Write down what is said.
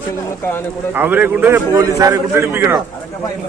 അവരെ കൊണ്ട്, പോലീസുകാരെ കൊണ്ട് എടുപ്പിക്കണം.